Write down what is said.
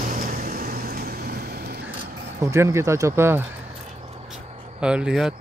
Kemudian kita coba lihat.